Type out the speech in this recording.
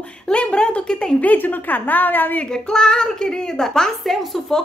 Lembrando que tem vídeo no canal, minha amiga. Claro, querida. Passei um sufoco.